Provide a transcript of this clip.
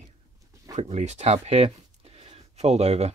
Quick release tab here, fold over.